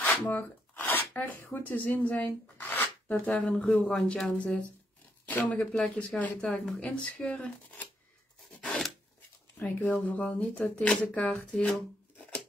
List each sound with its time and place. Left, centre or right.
0.0 s speech: left
8.6 s filing: centre
9.6 s speech: left
11.5 s speech: centre